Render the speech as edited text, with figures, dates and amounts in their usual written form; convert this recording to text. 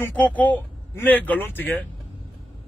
Ko ne ye nkalon tigɛ.